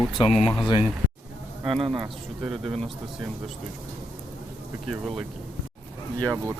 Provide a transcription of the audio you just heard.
У цьому магазині. Ананас 4,97 за штучку. Такий великий. Яблуко.